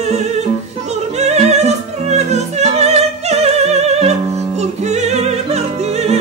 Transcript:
Por me desprecias y vende, porque perdí.